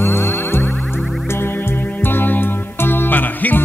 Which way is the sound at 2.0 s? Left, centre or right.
Left.